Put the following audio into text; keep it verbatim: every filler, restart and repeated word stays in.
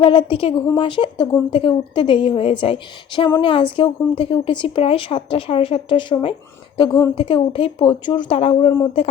বেলার দিকে ঘুম আসে, তো ঘুম থেকে উঠতে দেরি হয়ে যায়। সেমনই আজকেও ঘুম থেকে উঠেছি প্রায় সাতটা সাড়ে সাতটার সময়। তো ঘুম থেকে উঠেই প্রচুর তাড়াহুড়োর মধ্যে।